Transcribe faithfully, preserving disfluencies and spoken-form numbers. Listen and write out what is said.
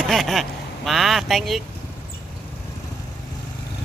มาแต่งอีก